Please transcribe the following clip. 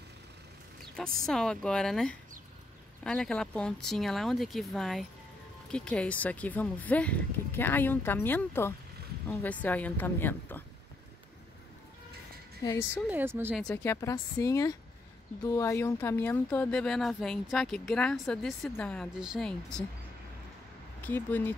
Tá sol agora, né? Olha aquela pontinha lá, onde que vai? O que que é isso aqui? Vamos ver? O que que é? Ayuntamiento? Vamos ver se é Ayuntamiento. É isso mesmo, gente. Aqui é a pracinha do Ayuntamiento de Benavente. Olha que graça de cidade, gente. Que bonitinho.